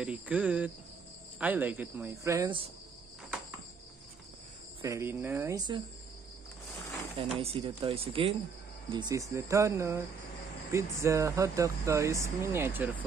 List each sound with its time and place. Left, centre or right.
0.0 s cricket: centre
1.4 s speech: centre
4.8 s speech: centre
7.3 s speech: right